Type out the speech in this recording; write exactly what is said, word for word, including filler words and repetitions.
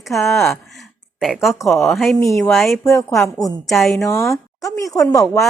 ค่ะ แต่ก็ขอให้มีไว้เพื่อความอุ่นใจเนาะก็มีคนบอกว่า